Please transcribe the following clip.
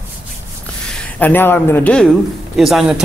And now what I'm going to do is I'm going to